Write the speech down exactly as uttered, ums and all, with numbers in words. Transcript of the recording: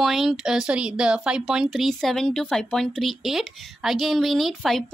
Point uh, sorry the five point three seven to five point three eight. Again we need five.